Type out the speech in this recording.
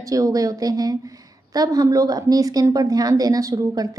हो गए होते हैं, तब हम लोग अपनी स्किन पर ध्यान देना शुरू करते।